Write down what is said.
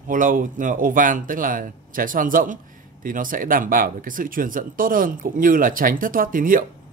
Hollow oval, tức là trái xoan rỗng, thì nó sẽ đảm bảo được cái sự truyền dẫn tốt hơn cũng như là tránh thất thoát tín hiệu.